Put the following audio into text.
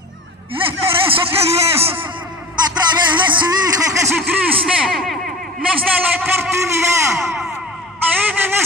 Y es por eso que Dios, a través de su Hijo Jesucristo, nos da la oportunidad, aún en